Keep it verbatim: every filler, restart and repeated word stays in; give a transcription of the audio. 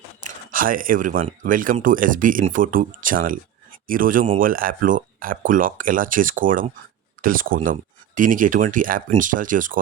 Hi everyone, welcome to S B Info two channel. ఈరోజు mobile యాప్లో యాప్కు lock ఎలా చేసుకోవడం తెలుసుకుందాం. దీనికి ఎటువంటి యాప్ ఇన్స్టాల్ చేసుకోవాలి.